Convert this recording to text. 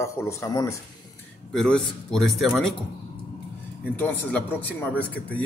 Los jamones, pero es por este abanico. Entonces la próxima vez que te